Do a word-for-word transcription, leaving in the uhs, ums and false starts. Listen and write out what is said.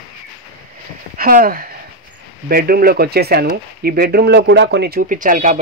బెడ్రూమ్లోకి వచ్చేసాను. ఈ బెడ్రూమ్లో కూడా కొన్ని చూపించాలి కాబట్టి.